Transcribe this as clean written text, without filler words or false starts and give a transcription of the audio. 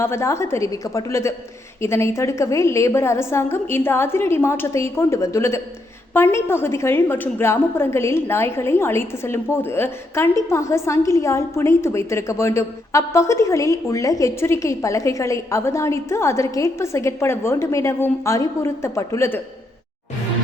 ஆவதாக தெரிவிக்கப்பட்டுள்ளது. இதனை தடுக்கவே லேபர் அரசாங்கம் இந்த அதிரடி மாற்றத்தை கொண்டு வந்துள்ளது. பண்ணை பகுதிகள் மற்றும் கிராமப்புறங்களில் நாய்களை அழைத்து செல்லும் போது கண்டிப்பாக சங்கிலியால் பிணைத்து வைத்திருக்க வேண்டும். அப்பகுதிகளில் உள்ள எச்சரிக்கை பலகைகளை அவதானித்து அதற்கேற்ப செயற்பட வேண்டும் எனவும் அறிவுறுத்தப்பட்டுள்ளது.